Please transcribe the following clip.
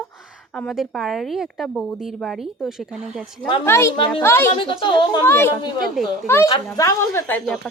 আমাদের পাড়ারই একটা বৌদির বাড়ি, তো সেখানে গেছিলাম। টিয়া পাখি এসেছিল, তাই টিয়া পাখিকে দেখতে গেছিলাম। টিয়া পাখি।